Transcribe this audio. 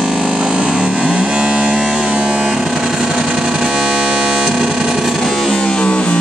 (no speech)